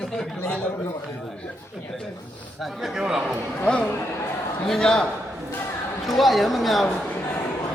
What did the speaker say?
ဟုတ်ညညာသူကအရင်မများဘူး။